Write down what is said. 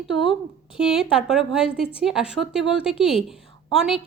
তো খেয়ে তারপরে ভয়েস দিচ্ছি। আর সত্যি বলতে কি, অনেক।